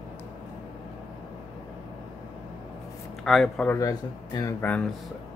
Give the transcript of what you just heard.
I apologize in advance.